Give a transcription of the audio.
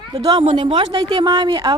Додому не можна йти мамі, а